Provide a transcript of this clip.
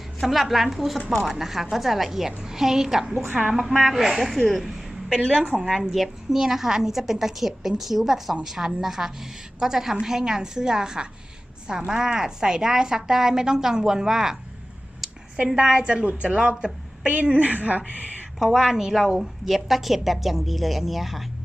สำหรับร้านภูสปอร์ตนะคะ ก็จะละเอียดให้กับลูกค้ามาก ๆ เลยก็คือ เป็นเรื่องของงานเย็บนี่นะคะ อันนี้จะเป็นตะเข็บเป็นคิ้วแบบ2ชั้นนะคะ ก็จะทำให้งานเสื้อค่ะ สามารถใส่ได้ซักได้ไม่ต้องกังวลว่า เส้นได้จะหลุดจะลอกจะปิ้นนะคะ เพราะว่าอันนี้เราเย็บตะเข็บแบบอย่างดีเลยอันนี้ค่ะ